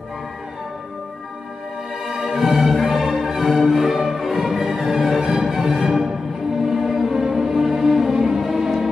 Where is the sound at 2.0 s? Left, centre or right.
Centre.